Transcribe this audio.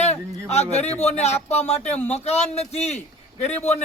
આ ગરીબોને આપવા માટે મકાન નથી, ગરીબોને.